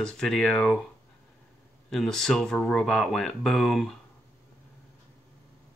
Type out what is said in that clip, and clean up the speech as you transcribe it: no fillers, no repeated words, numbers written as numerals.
This video, and the silver robot went boom.